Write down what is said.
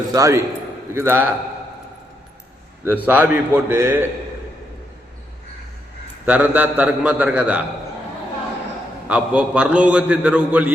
சாவி இருக்குதா? இந்த சாவி போட்டு திறந்தா திறக்குமா திறக்காதா? அப்போ பரலோகத்தின் திறவுகோல்.